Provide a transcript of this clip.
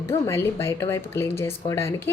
మళ్ళీ బయట వైపు క్లీన్ చేసుకోవడానికి.